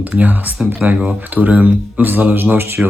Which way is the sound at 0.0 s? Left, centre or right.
Right.